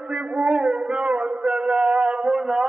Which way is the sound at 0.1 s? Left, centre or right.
Right.